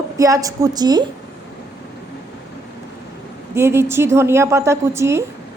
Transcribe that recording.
পেঁয়াজ কুচি, দিয়ে দিচ্ছি ধনিয়া পাতা কুচি।